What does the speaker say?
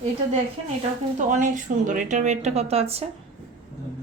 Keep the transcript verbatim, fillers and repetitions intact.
এটা দেখেন, এটাও কিন্তু অনেক সুন্দর। এটার ওয়েটটা কত আছে?